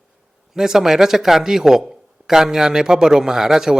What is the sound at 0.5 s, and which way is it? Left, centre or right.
Speech, centre.